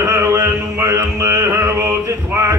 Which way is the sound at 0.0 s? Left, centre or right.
Right.